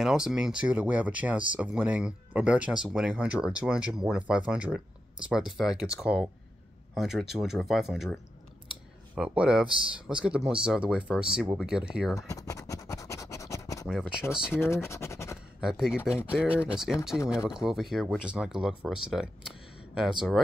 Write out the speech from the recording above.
And also mean too that we have a chance of winning, or better chance of winning 100 or 200 more than 500, despite the fact it's called 100, 200, 500. But whatevs. Let's get the bonuses out of the way first, see what we get here. We have a chest here, a piggy bank there, that's empty, and we have a clover here, which is not good luck for us today. That's alright.